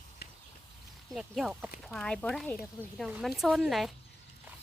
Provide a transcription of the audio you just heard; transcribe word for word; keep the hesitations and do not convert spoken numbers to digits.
อยากหยอกกับควายบ่ได้เด้อพ่อแม่พี่น้องมันซนเลย